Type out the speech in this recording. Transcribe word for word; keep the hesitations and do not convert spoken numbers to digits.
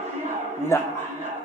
No.